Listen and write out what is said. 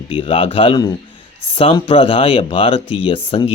రాగాలను సాంప్రదాయ భారతీయ సంగీత.